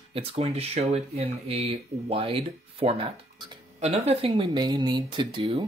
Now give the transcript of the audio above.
It's going to show it in a wide format. Another thing we may need to do